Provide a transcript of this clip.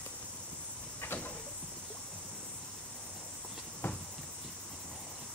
(no speech)